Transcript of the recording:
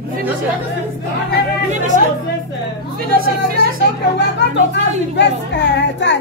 Finish it. Finish it. Finish it. Finish it. Okay, we are going to ask the best time.